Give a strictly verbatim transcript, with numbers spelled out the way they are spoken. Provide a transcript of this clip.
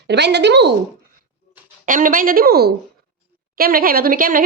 বাইন্দা দিমু, এমনি বাইন্দা দিমু, কেমনে খাইবা তুমি, কেমনে?